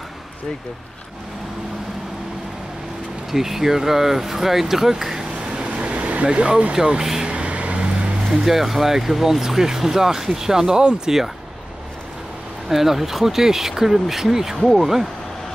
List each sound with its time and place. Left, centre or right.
3.3 s speech: centre; by 6.2 s right
6.2 s vehicle: centre
8.3 s speech: centre
12.6 s speech: centre